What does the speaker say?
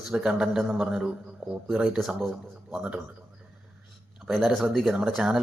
Content എന്നും പറഞ്ഞൊരു copyright സംഭവം വന്നിട്ടുണ്ട്. അപ്പോൾ എല്ലാവരും ശ്രദ്ധിക്കുക. നമ്മുടെ ചാനൽ.